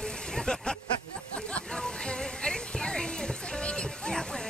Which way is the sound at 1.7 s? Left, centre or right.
Centre.